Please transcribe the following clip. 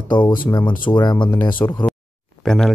तो उसमें मंसूर अहमद ने सुरखरू पेनल्टी।